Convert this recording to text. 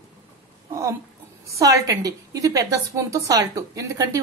Salt అండి, ఇది పెద్ద స్పూన్తో సాల్ట్, ఎందుకంటే.